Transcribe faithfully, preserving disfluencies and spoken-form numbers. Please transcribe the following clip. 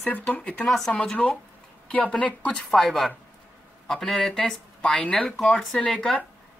सिर्फ तुम इतना समझ लो कि अपने कुछ फाइबर अपने रहते हैं स्पाइनल कॉर्ड से लेकर।